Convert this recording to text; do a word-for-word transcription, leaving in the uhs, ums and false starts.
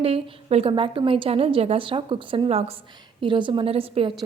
అండి, welcome back to my channel Jagasrao cooks and vlogs. ఈరోజు మన రెసిపీ వచ్చి.